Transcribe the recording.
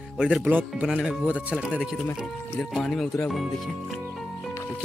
और इधर ब्लॉग बनाने में भी बहुत अच्छा लगता है। देखिए तो मैं इधर पानी में उतरा हुआ हूँ, देखिए।